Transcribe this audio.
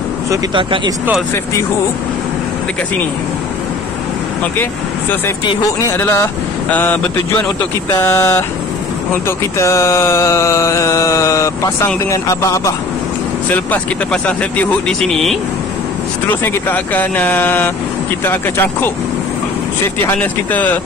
So kita akan install safety hook dekat sini. Okey, so safety hook ni adalah bertujuan untuk kita pasang dengan abah-abah. Selepas kita pasang safety hook di sini, seterusnya kita akan cangkuk safety harness kita.